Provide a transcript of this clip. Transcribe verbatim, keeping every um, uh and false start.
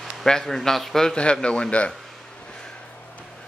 Bathroom's not supposed to have no window.